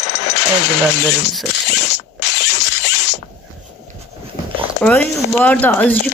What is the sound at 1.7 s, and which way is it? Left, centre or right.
Zipper, left.